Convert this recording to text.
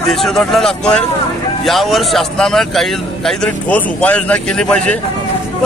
देशोधडीला लागतोय. यावर शासनानं काहीतरी ठोस उपाययोजना केली पाहिजे.